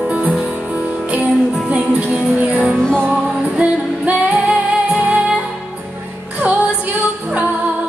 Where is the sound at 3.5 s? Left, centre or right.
Centre.